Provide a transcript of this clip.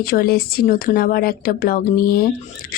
চলে এসেছি নতুন আবার একটা ব্লগ নিয়ে।